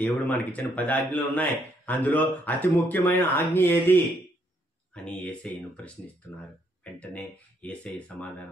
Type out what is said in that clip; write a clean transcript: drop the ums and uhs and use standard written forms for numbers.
దేవుడు మనకిచ్చిన 10 ఆజ్ఞలు ఉన్నాయి, అందులో అతి ముఖ్యమైన ఆజ్ఞ ఏది అని యేసయ్యను ప్రశ్నిస్తున్నారు. వెంటనే యేసయ్య సమాధానం.